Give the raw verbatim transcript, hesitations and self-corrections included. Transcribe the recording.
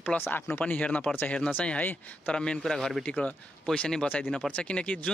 Plus आफ्नो पनि हेर्न पर्छ हेर्न चाहिँ है, तर मेन कुरा घरबेटीको पैसा नै बचाइदिन पर्छ, किनकि जुन।